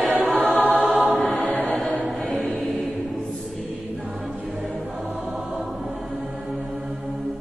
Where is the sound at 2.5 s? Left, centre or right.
Centre.